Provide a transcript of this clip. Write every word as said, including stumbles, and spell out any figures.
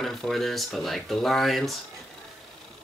For this, but like the lines.